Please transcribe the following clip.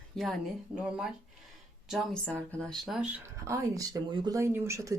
Yani normal cam ise arkadaşlar aynı işlemi uygulayın yumuşatıcı.